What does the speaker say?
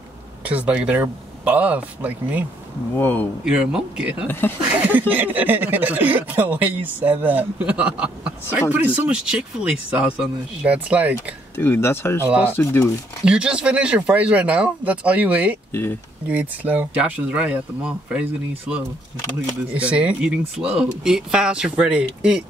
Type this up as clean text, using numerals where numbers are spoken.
Cause like they're buff like me. Whoa. You're a monkey, huh? The way you said that. Why are you putting so much Chick-fil-A sauce on this shit? That's like... Dude, that's how you're supposed to do it. You just finished your fries right now? That's all you ate? Yeah. You eat slow. Josh was right at the mall. Freddy's gonna eat slow. Look at this guy. You see? Eating slow. Eat faster, Freddy. Eat.